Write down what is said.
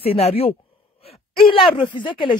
Scénario. Il a refusé que les